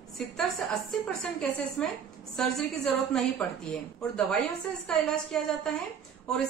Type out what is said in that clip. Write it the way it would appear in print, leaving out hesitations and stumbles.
70 से 80% केसेस में सर्जरी की जरूरत नहीं पड़ती है और दवाइयों से इसका इलाज किया जाता है। और।